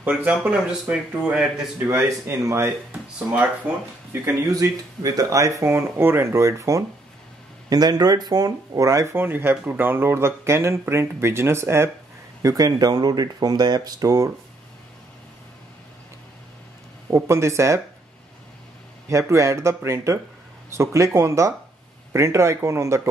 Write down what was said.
For example, I'm just going to add this device in my smartphone. You can use it with the iPhone or Android phone. In the Android phone or iPhone, you have to download the Canon Print Business app. You can download it from the App Store. Open this app. You have to add the printer. So click on the printer icon on the top.